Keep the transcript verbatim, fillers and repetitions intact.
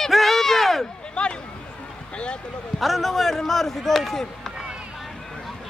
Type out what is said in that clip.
I don't know where the Mario to go with him.